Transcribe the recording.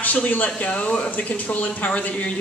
Actually let go of the control and power that you're